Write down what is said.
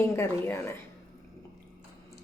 മീൻ കറിയാണ്.